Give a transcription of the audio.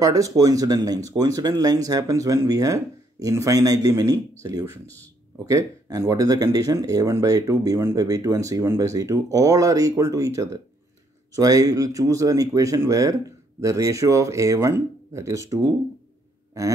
Part is coincident lines. Coincident lines happens when we have infinitely many solutions. Okay, and what is the condition? A1 by A2, B1 by B2 and C1 by C2 all are equal to each other. So I will choose an equation where the ratio of A1, that is 2, and